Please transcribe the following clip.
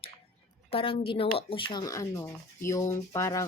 Parang ginawa ko siyang ano, yung parang